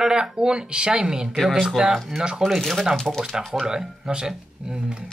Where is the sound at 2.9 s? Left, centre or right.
Centre.